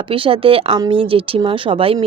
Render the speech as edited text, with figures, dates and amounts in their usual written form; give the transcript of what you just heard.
বাপির সাথে আমি, জেঠিমা সবাই।